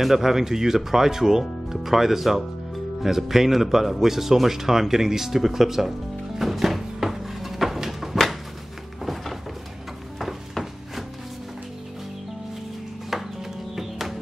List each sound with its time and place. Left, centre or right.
0.0 s speech: centre
3.0 s music: centre
9.0 s a sound: centre
13.1 s music: centre